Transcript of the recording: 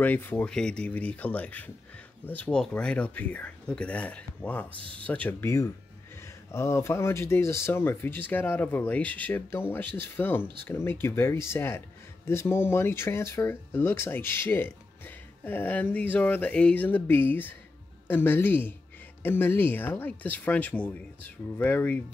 4K DVD collection. Let's walk right up here. Look at that. Wow, such a beaut. 500 Days of Summer. If you just got out of a relationship, don't watch this film. It's going to make you very sad. This Mo Money Transfer, it looks like shit. And these are the A's and the B's. Amelie. Amelie. I like this French movie. It's very,